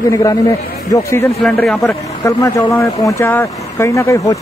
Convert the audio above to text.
की निगरानी में जो ऑक्सीजन सिलेंडर यहाँ पर कल्पना चावला में पहुंचा, कहीं ना कहीं।